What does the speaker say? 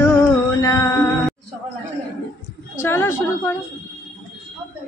না। চলো শুরু করো।